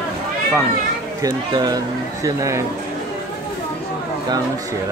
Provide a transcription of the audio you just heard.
放天灯，现在刚写了。